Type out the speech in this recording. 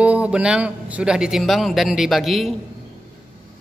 Benang sudah ditimbang dan dibagi.